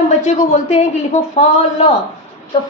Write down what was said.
हम बच्चे को बोलते हैं कि लिखो फ ल, तो।